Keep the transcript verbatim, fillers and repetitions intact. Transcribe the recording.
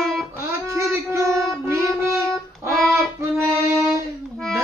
आखिर क्यों लीनी आपने।